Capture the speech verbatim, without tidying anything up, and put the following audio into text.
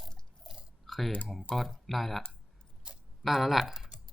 โอเค ผมก็ได้ละ ได้แล้วแหละ